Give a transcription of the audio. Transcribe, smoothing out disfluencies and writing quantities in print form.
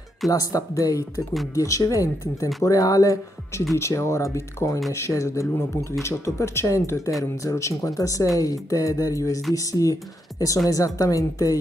Last update, quindi 10:20 in tempo reale, ci dice ora Bitcoin è sceso dell'1.18%, Ethereum 0.56, Tether, USDC, e sono esattamente